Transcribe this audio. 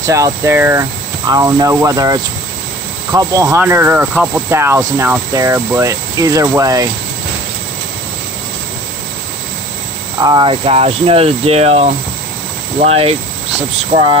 Out there. I don't know whether it's a couple hundred or a couple thousand out there, but either way. Alright guys, you know the deal. Like, subscribe.